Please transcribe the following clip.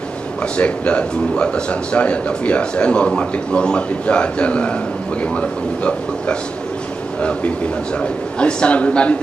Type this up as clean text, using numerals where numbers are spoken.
Pak Sekda dulu atasan saya, tapi ya saya normatif-normatif saja lah. Bagaimanapun juga bekas pimpinan saya. Jadi secara pribadi.